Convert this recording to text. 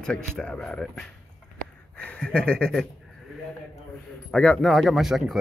Take a stab at it. I got my second clip.